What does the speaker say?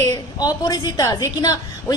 অপরাজিতা, যে কিনা ওই।